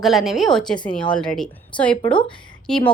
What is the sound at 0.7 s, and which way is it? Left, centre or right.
Speech, centre.